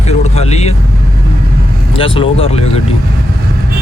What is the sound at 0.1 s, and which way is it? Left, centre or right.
Vehicle, centre.